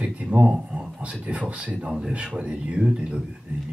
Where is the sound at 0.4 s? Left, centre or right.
Centre.